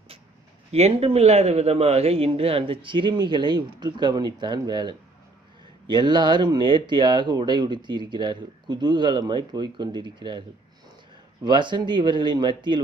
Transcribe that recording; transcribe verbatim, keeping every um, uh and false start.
என்றுமில்லாத விதமாக இன்று அந்த சிறுமிகளை உற்று கவனித்தான் வேலன். எல்லாரும் நேர்த்தியாக உடை உடுத்தி இருக்கிறார்கள். குதூகலமாய் போய்க் கொண்டிருக்கிறார்கள். வசந்தி இவர்களின் மத்தியில்.